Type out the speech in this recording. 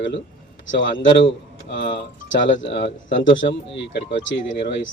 So అందరూ చాలా సంతోషం ఇక్కడికి వచ్చి ఇది నిర్వహిస్తారు.